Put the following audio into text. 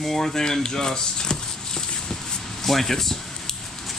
More than just blankets.